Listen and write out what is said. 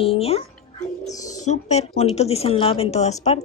Niña. Súper bonitos, dicen love en todas partes.